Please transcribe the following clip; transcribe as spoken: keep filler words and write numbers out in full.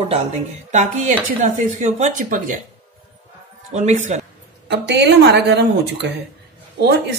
डाल देंगे ताकि ये अच्छी तरह से इसके ऊपर चिपक जाए और मिक्स कर। अब तेल हमारा गर्म हो चुका है और इस।